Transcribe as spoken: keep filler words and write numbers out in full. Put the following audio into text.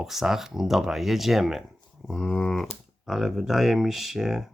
Boxach. Dobra, jedziemy. Mm, ale wydaje mi się.